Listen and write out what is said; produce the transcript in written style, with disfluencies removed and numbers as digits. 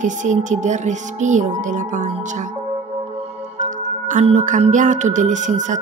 Che senti del respiro della pancia? Hanno cambiato delle sensazioni?